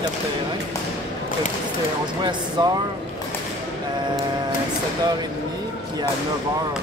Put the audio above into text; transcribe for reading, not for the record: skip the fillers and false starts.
Quatre terrains. On jouait à 6 h, à 7h30, puis à 9 h.